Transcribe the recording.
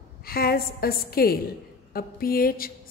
Has a scale, a pH